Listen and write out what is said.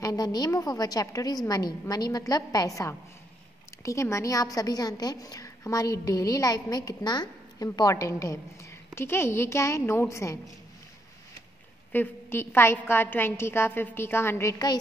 And the name of our chapter is money. Money मतलब पैसा, ठीक है। मनी आप सभी जानते हैं हमारी डेली लाइफ में कितना इम्पॉर्टेंट है, ठीक है। ये क्या है, नोट्स हैं, 55 का, 20 का, 50 का, 100 का।